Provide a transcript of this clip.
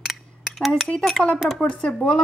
Na receita fala pra pôr cebola,